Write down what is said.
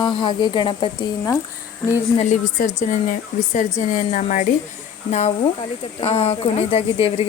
ಹಾಗೆ ಗಣಪತಿನ ನೀರಿನಲ್ಲಿ ವಿಸರ್ಜನೆಯನ್ನು ಮಾಡಿ ನಾವು ಕೊನೆಯದಾಗಿ ದೇವರಿಗೆ.